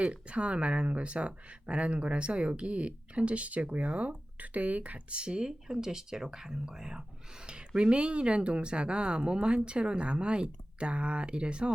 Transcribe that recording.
상황을 말하는 거라서 여기 현재 시제고요. Today 같이 현재 시제로 가는 거예요. Remain이라는 동사가 뭐뭐 한 채로 남아 있다. 이래서.